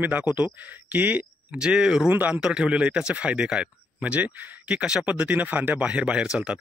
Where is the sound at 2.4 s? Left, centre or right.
Centre.